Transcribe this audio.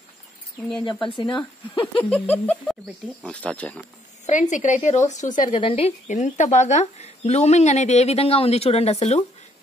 ఇంకేం చెప్పాలి సీను? పెట్టి స్టార్ట్ చేసిన. ఫ్రెండ్స్, ఇక్కడైతే రోజ్ చూసారు కదండి, ఎంత బాగా బ్లూమింగ్ అనేది ఏ విధంగా ఉంది చూడండి అసలు.